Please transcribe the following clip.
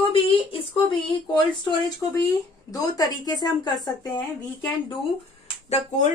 इसको भी cold storage को भी दो तरीके से हम कर सकते हैं। We can do the cold.